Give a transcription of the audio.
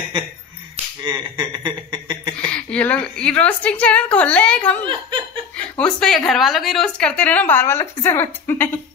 ये लोग ये रोस्टिंग चैनल खोल ले एक, हम उस पे घर वालों को ही रोस्ट करते रहे ना, बाहर वालों की जरूरत नहीं।